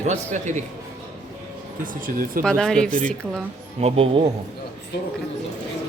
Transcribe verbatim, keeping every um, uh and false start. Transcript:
двадцять п'ятий рік. тисяча дев'ятсот двадцять п'ятий Подогрів рік. стекла. Лобового. сто років назад.